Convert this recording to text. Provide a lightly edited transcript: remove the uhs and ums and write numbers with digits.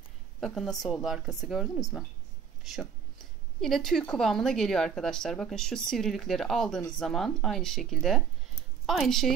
Bakın nasıl oldu arkası, gördünüz mü? Şu. Yine tüy kıvamına geliyor arkadaşlar. Bakın şu sivrilikleri aldığınız zaman aynı şekilde aynı şeyi.